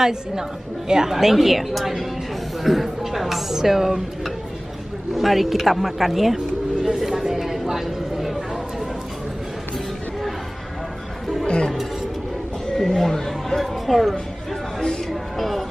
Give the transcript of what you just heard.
It's enough. Yeah, thank you. So, mari kita makan ya. And corn. Corn. Oh.